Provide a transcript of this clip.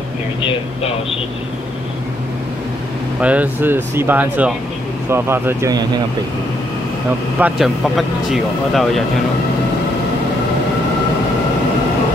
旅店到汐止。我这是 C8车哦，说发车将沿线的北湖，然后89889二到回家线路。